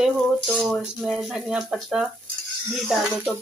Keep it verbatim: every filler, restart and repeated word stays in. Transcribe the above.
हो तो इसमें धनिया पत्ता भी डालो तो।